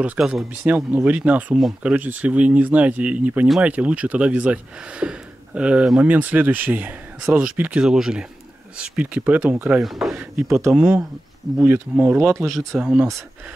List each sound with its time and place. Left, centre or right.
0.0 s speech: centre